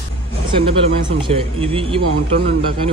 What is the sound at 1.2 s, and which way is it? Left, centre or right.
Speech, centre.